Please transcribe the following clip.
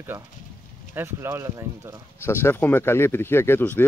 Εύκολα όλα θα είναι τώρα. Σας εύχομαι καλή επιτυχία και τους δύο.